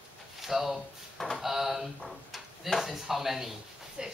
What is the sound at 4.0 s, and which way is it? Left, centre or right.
Speech, right.